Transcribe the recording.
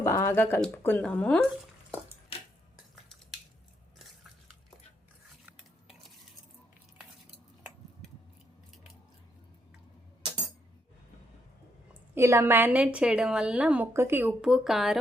బాగా కలుపుకుందాము. ఇలా మ్యారినేట్ చేయడం వలన ముక్కకి ఉప్పు కారం.